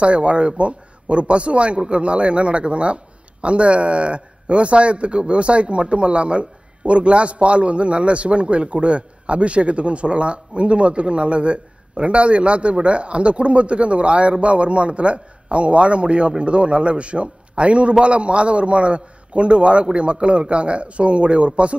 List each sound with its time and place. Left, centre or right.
0.0 s a man's voice: right